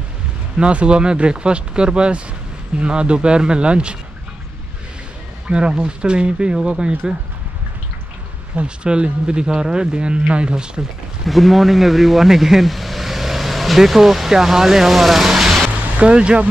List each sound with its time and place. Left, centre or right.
0.6 s speech: right
5.5 s speech: right
8.5 s speech: right
11.2 s speech: centre
16.0 s speech: right